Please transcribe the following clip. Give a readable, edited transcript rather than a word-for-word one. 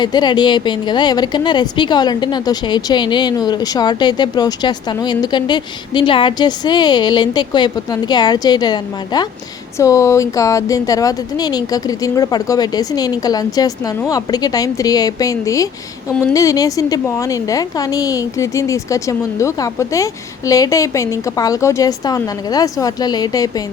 అయితే రెడీ అయిపోయింది కదా. ఎవరికన్నా రెసిపీ కావాలంటే నాతో షేర్ చేయండి, నేను షార్ట్ అయితే పోస్ట్ చేస్తాను. ఎందుకంటే దీంట్లో యాడ్ చేస్తే లెంత్ ఎక్కువ అయిపోతుంది, అందుకే యాడ్ చేయలేదు అనమాట. సో ఇంకా దీని తర్వాత అయితే నేను ఇంకా కృతిని కూడా పడుకోబెట్టేసి నేను ఇంకా లంచ్ చేస్తున్నాను. అప్పటికే టైం 3 అయిపోయింది. ముందే తినేసింటే బాగుండే, కానీ కృతిని తీసుకొచ్చే ముందు కాకపోతే లేట్ అయిపోయింది. ఇంకా పాలకోవ చేస్తూ ఉన్నాను కదా, సో అట్లా లేట్ అయిపోయింది.